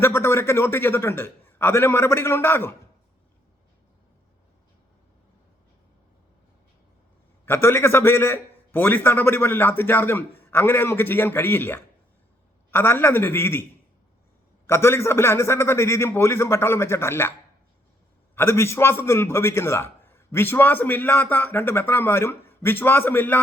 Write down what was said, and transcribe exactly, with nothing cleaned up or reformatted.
ബന്ധപ്പെട്ടവരൊക്കെ not ചെയ്തിട്ടുണ്ട്. അതിന് മറുപടികളുണ്ടാകും. കത്തോലിക്ക സഭയിലെ പോലീസ് നടപടി പോലെ ലാത്തിചാർജും അങ്ങനെ നമുക്ക് ചെയ്യാൻ കഴിയില്ല. അതല്ല അതിന്റെ രീതി. കത്തോലിക്ക സഭയിലെ അനുസരണത്തിന്റെ രീതിയും പോലീസും പട്ടാളം വെച്ചിട്ടല്ല. അത് വിശ്വാസത്തിൽ ഉത്ഭവിക്കുന്നതാ. വിശ്വാസമില്ലാത്ത രണ്ട് മെത്രാന്മാരും വിശ്വാസമില്ലാത്ത